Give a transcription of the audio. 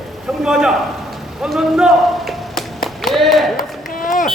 청주하자. 감사합니다. 예.